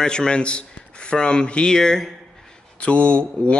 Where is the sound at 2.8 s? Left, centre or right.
Left.